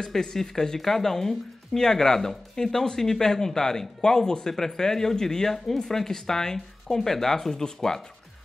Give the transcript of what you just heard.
Específicas de cada um me agradam. Então, se me perguntarem qual você prefere, eu diria um Frankenstein com pedaços dos quatro.